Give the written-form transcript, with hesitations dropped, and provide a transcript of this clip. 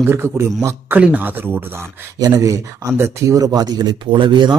அங்கே இருக்கக்கூடிய மக்களின் ஆதரவோடு தான். எனவே அந்த தீவிரவாதிகளைப் போலவே தான்.